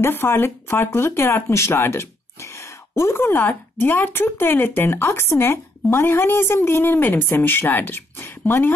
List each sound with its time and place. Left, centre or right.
0.0 s speech: left